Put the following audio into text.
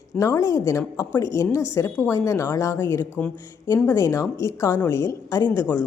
நாளைய தினம் அப்படி என்ன சிறப்பு வாய்ந்த நாளாக இருக்கும் என்பதை நாம் இக்காணொளியில் அறிந்து கொள்வோம்.